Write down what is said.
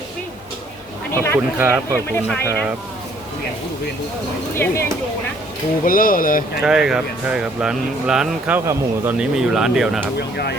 ขอบคุณครับ ขอบคุณนะครับ ทุเรียนก็ยังอยู่นะ ภูเบลเลอร์เลย ใช่ครับ ใช่ครับ ร้านข้าวขาหมูตอนนี้มีอยู่ร้านเดียวนะครับ ยังใหญ่